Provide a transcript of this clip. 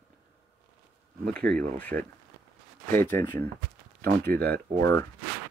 Look here, you little shit. Pay attention. Don't do that, or...